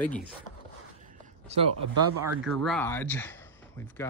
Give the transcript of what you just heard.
Biggies. So above our garage, we've got